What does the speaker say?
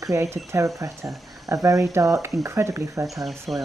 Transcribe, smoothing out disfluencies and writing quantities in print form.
Created terra preta, a very dark, incredibly fertile soil.